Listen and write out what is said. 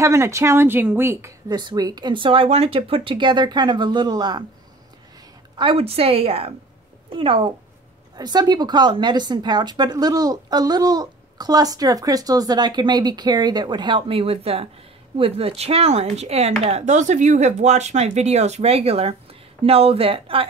Having a challenging week this week, and so I wanted to put together kind of a little, I would say, you know, some people call it medicine pouch, but a little cluster of crystals that I could maybe carry that would help me with the challenge. And those of you who have watched my videos regular know that